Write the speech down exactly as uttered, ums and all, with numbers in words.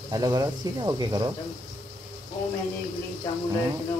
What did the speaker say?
Hello करो, सीधा okay करो। ओम ऐं ह्रीं क्लीं चामुंडाय।